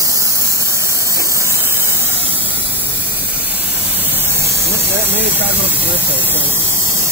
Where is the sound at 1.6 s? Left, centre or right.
Right.